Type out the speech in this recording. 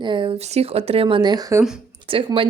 Всіх отриманих цих.